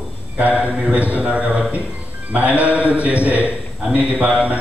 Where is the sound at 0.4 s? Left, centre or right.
Right.